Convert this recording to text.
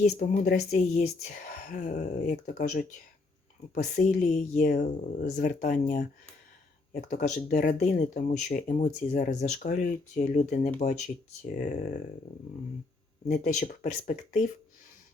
Є по мудрості, є, як то кажуть, по силі, є звертання, як то кажуть, до родини, тому що емоції зараз зашкалюють, люди не бачать не те, щоб перспектив.